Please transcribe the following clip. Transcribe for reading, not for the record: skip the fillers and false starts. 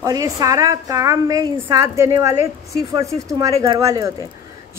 और ये सारा काम में साथ देने वाले सिर्फ और सिर्फ तुम्हारे घर वाले होते हैं।